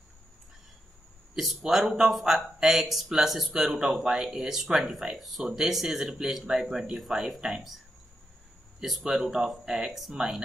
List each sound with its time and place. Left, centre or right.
1.3 s speech: centre
8.7 s speech: centre